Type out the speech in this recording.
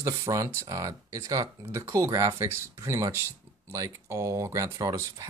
The front, it's got the cool graphics, pretty much like all Grand Theft Autos.